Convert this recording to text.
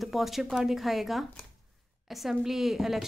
तो positive card दिखाएगा। Assembly election.